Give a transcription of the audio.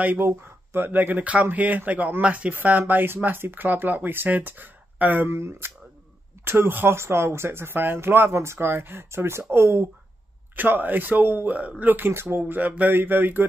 Table, but they're going to come here. They got a massive fan base, massive club, like we said. Two hostile sets of fans live on Sky. So it's all looking towards a very, very good.